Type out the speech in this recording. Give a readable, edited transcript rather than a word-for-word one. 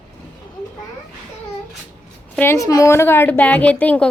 Friends మోనుగాడు bag అయితే ఇంకొక.